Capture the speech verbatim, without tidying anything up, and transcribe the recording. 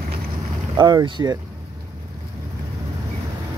Oh shit.